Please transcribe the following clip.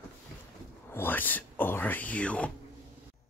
What are you?